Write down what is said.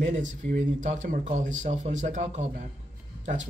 Minutes if you really talk to him or call his cell phone. It's like, "I'll call back." That's